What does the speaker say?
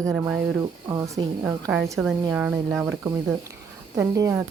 ായൊരു കാഴ്ച തന്നെയാണ് എല്ലാവർക്കും ഇത്. തന്റെ.